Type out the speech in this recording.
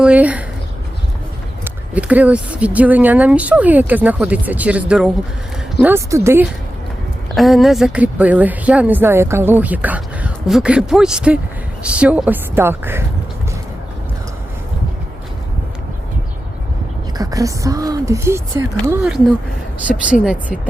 Коли відкрилось відділення на Мішуги, яке знаходиться через дорогу, нас туди не закріпили. Я не знаю, яка логіка в Укрпочти, що ось так. Яка краса, дивіться, як гарно шипшина цвіте.